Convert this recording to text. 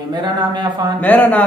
मेरा नाम है अफान। मेरा नाम।